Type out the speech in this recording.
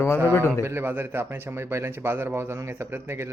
भेटून जाईल. बेल्हे बाजार येथे आपण याच्यामध्ये बैलांचे बाजारभाव जाणून घ्यायचा प्रयत्न केलेला.